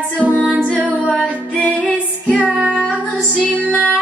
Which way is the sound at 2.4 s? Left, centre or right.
Centre.